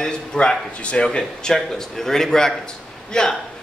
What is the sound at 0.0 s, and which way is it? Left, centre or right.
A man's voice, centre.